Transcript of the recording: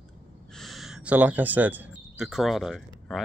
So like I said, the Carado, right?